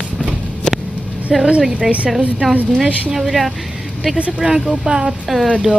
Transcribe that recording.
Servus lidi, tady se vítám z dnešního videa. Teďka se budeme koupat do